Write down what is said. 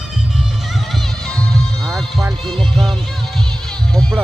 आज पालखी मुक्काम खोपडं.